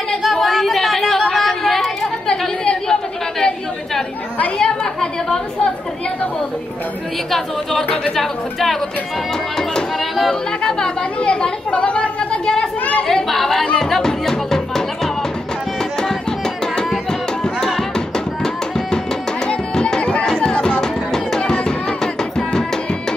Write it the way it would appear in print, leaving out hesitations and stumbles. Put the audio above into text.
बेचारी ने। अरे मैं खा दिया बाबू, सोच कर दिया तो बोल। तो ये का सोच और का बेचारा खुद जाएगा तेरे बाबा पर करेगा। का बाबा नहीं ले जाने पड़ेगा बाहर का तो 1100 रुपया। ए बाबा ले जा बढ़िया कलर माला बाबा।